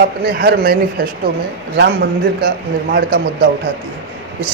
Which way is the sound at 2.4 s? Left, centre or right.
Right.